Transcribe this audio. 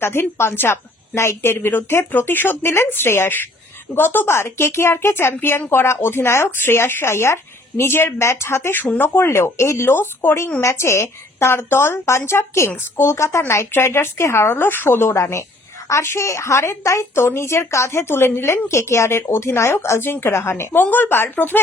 নেতৃত্বাধীন পাঞ্জাব নাইটদের বিরুদ্ধে প্রতিশোধ নিলেন শ্রেয়স। গতবার কেকেআরকে চ্যাম্পিয়ন করা অধিনায়ক শ্রেয়াস আয়ার নিজের ব্যাট হাতে শূন্য করলেও এই লো স্কোরিং ম্যাচে তার দল পাঞ্জাব কিংস কলকাতা নাইট রাইডার্সকে হারালো 16 রানে। আর সেই হারের দায়িত্ব নিজের কাঁধে তুলে নিলেন কেকেআর এর অধিনায়ক অজিঙ্ক্য রাহানে। মঙ্গলবার প্রথমে